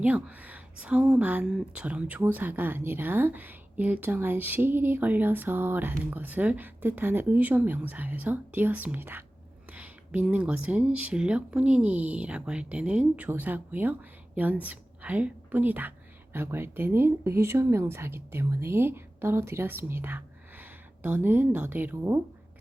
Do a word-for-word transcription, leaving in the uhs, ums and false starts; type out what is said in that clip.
서후만처럼 조사가 아니라 일정한 시일이 걸려서 라는 것을 뜻하는 의존명사에서 띄었습니다. 믿는 것은 실력뿐이니 라고 할 때는 조사고요. 연습할 뿐이다 라고 할 때는 의존명사기 때문에 떨어뜨렸습니다. 너는 너대로.